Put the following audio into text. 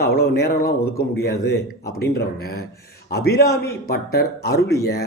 அவ்வளோ நேரம்லாம் ஒதுக்க முடியாது அப்படின்றவங்க அபிராமி பட்டர் அருளிய